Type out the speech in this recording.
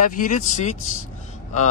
Have heated seats.